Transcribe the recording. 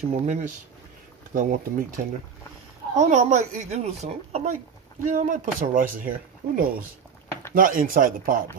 2 more minutes because I want the meat tender. I don't know. I might eat this with some. I might put some rice in here. Who knows? Not inside the pot, but.